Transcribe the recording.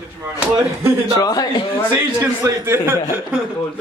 Try. Siege can sleep, dude.